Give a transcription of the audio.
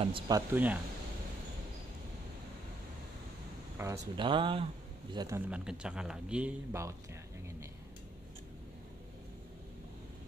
Sepatunya. Kalau sudah, bisa teman-teman kencangkan lagi bautnya yang ini.